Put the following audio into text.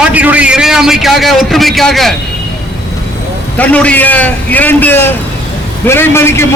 நாட்டினுடைய இறையாமைக்காக, ஒற்றுமைக்காக தன்னுடைய இரண்டு விலை மதிக்க.